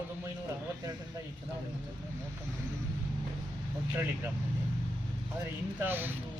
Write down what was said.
1962ರಿಂದ ಈ ಚುನಾವಣೆಗಳನ್ನು ನೋಡ್ಕೊಂಡು ಬಂದಿದ್ದೀವಿ ಭಕ್ತರಹಳ್ಳಿ ಗ್ರಾಮದಲ್ಲಿ. ಆದರೆ ಇಂಥ ಒಂದು